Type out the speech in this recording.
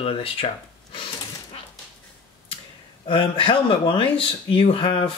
This chap. Helmet wise, you have